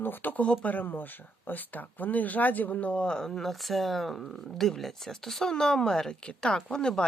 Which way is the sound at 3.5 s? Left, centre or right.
Centre.